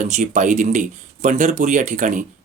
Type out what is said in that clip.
पायी दिंडी पंढरपूर या ठिकाणी.